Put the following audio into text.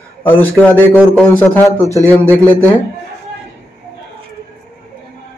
और उसके बाद एक और कौन सा था, तो चलिए हम देख लेते हैं।